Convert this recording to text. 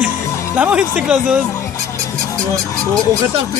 למה הוא הפסיק לזוז? הוא חטף.